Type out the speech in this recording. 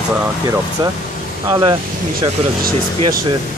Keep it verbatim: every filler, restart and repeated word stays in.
Za kierowcę, ale mi się akurat dzisiaj spieszy.